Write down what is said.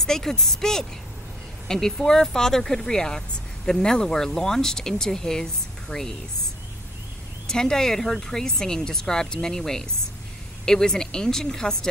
They could spit. And before Father could react, the Mellower launched into his praise. Tendai had heard praise singing described many ways. It was an ancient custom.